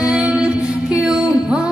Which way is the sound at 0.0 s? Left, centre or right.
Centre.